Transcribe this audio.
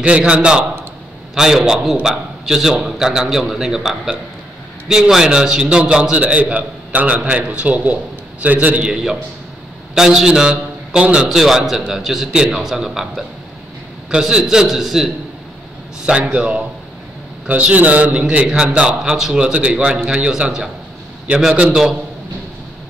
你可以看到它有网络版，就是我们刚刚用的那个版本。另外呢，行动装置的 App，当然它也不错过，所以这里也有。但是呢，功能最完整的就是电脑上的版本。可是这只是三个哦。可是呢，您可以看到它除了这个以外，你看右上角有没有更多？